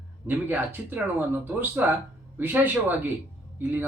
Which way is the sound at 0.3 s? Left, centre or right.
Centre.